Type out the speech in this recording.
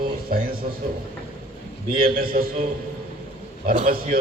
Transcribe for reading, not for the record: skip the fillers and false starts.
Science असो, BMS असो, pharmacy.